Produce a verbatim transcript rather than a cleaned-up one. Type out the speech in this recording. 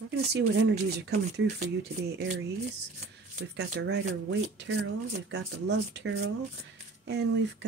We're going to see what energies are coming through for you today, Aries. We've got the Rider Waite Tarot, we've got the Love Tarot, and we've got